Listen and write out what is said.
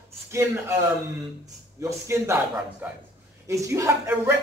Skin, your skin diagrams, guys. If you have